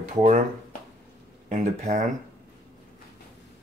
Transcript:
Pour them in the pan.